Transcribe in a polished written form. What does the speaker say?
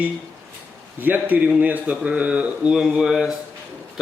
Як керівництва УМВС,